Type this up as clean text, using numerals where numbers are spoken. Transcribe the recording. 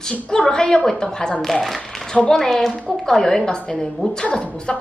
직구를 하려고 했던 과자인데 저번에 후쿠오카 여행 갔을 때는 못 찾아서 못 샀거든요.